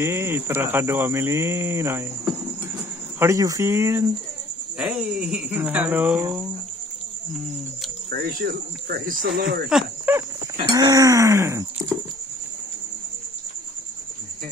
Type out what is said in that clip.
သရၣ်ဖးဒိၣ်အမ့ၢ်လံနီၤ. How do you feel? Hey. Hello. Praise the Lord.